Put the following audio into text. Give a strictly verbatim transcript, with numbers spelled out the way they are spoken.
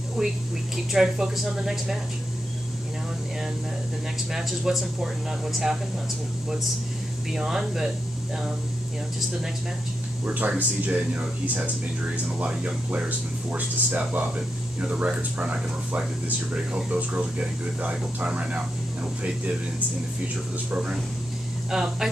We, we keep trying to focus on the next match, you know, and, and uh, the next match is what's important, not what's happened, not what's beyond, but, um, you know, just the next match. We were talking to C J, and, you know, he's had some injuries, and a lot of young players have been forced to step up, and, you know, the record's probably not gonna reflect it this year, but I hope those girls are getting good, valuable time right now and will pay dividends in the future for this program. Um, I